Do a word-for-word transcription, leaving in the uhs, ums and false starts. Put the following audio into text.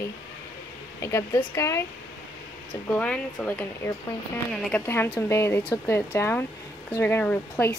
I got this guy. It's a Glenn. It's like an airplane fan. And I got the Hampton Bay. They took it down because we're gonna replace.